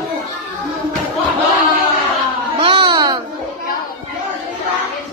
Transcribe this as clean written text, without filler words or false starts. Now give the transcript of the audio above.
Bang.